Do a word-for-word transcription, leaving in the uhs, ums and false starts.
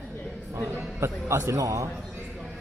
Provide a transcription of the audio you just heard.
Pas- Ah, c'était long, hein?